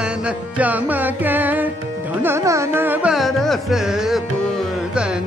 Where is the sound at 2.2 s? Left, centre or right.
Centre.